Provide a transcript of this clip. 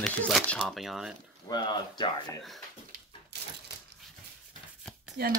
And she's like chomping on it. Well, darn it. Yeah, no.